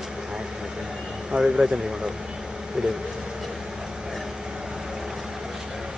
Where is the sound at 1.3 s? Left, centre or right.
Right.